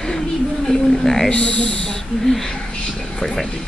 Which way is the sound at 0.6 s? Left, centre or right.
Centre.